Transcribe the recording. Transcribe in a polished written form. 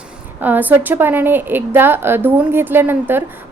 स्वच्छ पाण्याने एकदा धुवून घेतल्यानंतर.